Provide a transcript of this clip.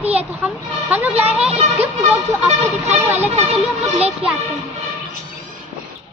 है। तो हम लोग लाए हैं एक गिफ्ट बॉक्स जो आपको दिखाने वाले हैं। तो चलिए हम लोग लेके आते हैं।